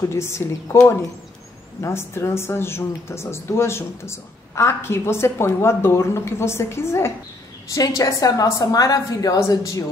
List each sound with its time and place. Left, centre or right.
0.1 s a woman's voice: left
7.7 s a woman's voice: left